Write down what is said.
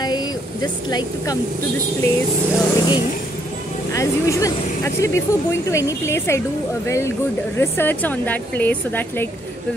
I just like to come to this place again as usual. Actually, before going to any place, I do a well good research on that place so that like